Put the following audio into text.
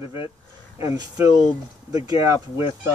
Of it and filled the gap with